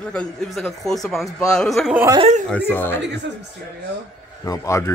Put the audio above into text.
It was like a close up on his butt. I was like, what? I saw it. I think it says Mysterio. Nope, Audrey.